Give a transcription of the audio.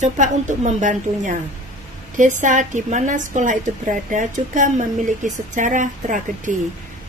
Coba untuk membantunya. Desa di mana sekolah itu berada juga memiliki sejarah tragedi.